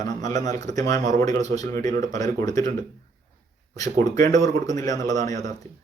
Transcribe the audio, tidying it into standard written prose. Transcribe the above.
നല്ല നല്ല കൃത്യമായ മറുപടികൾ സോഷ്യൽ മീഡിയയിലൂടെ പലരും കൊടുത്തിട്ടുണ്ട്. പക്ഷെ കൊടുക്കേണ്ടവർ കൊടുക്കുന്നില്ല എന്നുള്ളതാണ് യാഥാർത്ഥ്യം.